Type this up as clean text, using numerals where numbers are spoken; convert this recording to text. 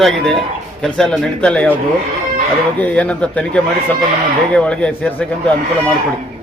ಆಗಿದೆ, ಕೆಲಸ ಎಲ್ಲ ನಡೀತಾ ಇಲ್ಲ ಯಾವುದು. ಅದ್ರ ಬಗ್ಗೆ ಏನಂತ ತನಿಖೆ ಮಾಡಿ ಸ್ವಲ್ಪ ನಮ್ಮ ಬೇಗ ಒಳಗೆ ಸೇರ್ಸೋಕ್ಕಂತ ಅನುಕೂಲ ಮಾಡಿಕೊಡಿ.